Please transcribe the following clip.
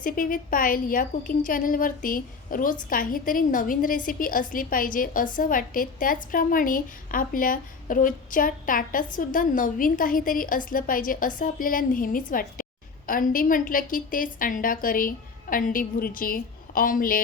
Recipe with पायल या cooking चॅनलवरती रोज काहीतरी नवीन रेसिपी असली पाहिजे असं वाटते. त्याचप्रमाणे आपल्या रोजच्या ताटातसुद्धा नवीन काहीतरी असलं पाहिजे असं आपल्याला नेहमीच वाटते. अंडी म्हटलं की तेच अंडा करी, अंडी भुर्जी, ऑमलेट.